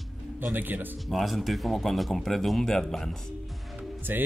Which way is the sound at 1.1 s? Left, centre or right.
Centre.